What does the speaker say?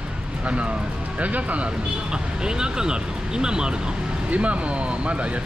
映画館があります。あ、映画館があるの？今もあるの？今もまだやっ